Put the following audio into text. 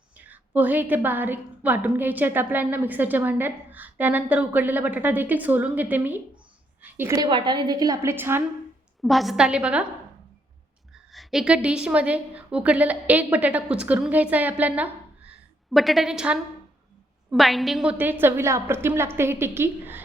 पोहे इथे बारीक वाटून घ्यायचे आहेत आपल्याला मिक्सरच्या भांड्यात. त्यानंतर उकडलेला बटाटा देखील सोलून घेते मी. इकडे वाटाणे देखील आपले छान भाजत आले बघा. एका डिशमध्ये उकडलेला एक बटाटा कुचकरून घ्यायचा आहे आपल्याला. बटाट्याने छान बाइंडिंग होते, चवीला अप्रतिम लागते ही टिक्की.